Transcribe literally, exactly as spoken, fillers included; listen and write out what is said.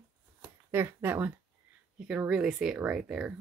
There, that one. You can really see it right there.